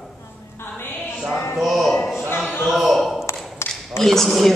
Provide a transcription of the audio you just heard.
Santo, santo. Y escogió.